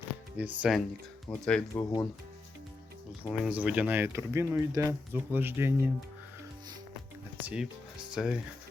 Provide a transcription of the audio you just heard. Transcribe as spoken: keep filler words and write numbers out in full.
І Сенік. Оцей двигун. Він з водяною турбіною йде, з охлажденням. А ці, цей.